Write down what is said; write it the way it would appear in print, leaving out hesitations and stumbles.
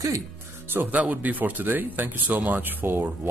Okay, so that would be for today. Thank you so much for